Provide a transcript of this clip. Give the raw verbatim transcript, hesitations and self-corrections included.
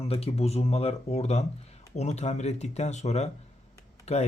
Bozulmalar oradan. Onu tamir ettikten sonra gayet.